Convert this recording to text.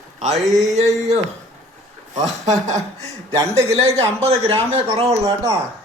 അയ്യോ, 2 കിലോയ്ക്ക് 50 ഗ്രാമേ കുറവുള്ളൂ കേട്ടോ.